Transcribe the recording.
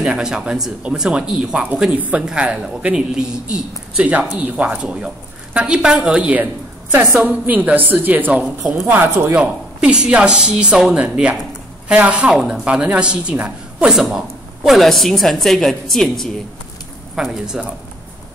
两个小分子，我们称为异化。我跟你分开来了，我跟你离异，所以叫异化作用。那一般而言，在生命的世界中，同化作用必须要吸收能量，它要耗能，把能量吸进来。为什么？为了形成这个键结。换个颜色好了。